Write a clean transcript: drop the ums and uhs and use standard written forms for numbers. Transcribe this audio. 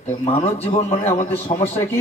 মানব জীবন মানে আমাদের সমস্যা কি?